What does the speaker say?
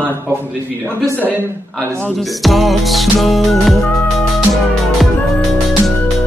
Mal hoffentlich wieder. Und bis dahin, alles Gute. Talk slow.